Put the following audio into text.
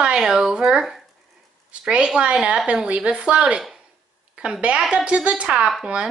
Line over, straight line up, and leave it floating. Come back up to the top one.